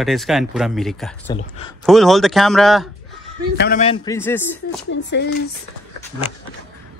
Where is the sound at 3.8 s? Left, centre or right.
Centre.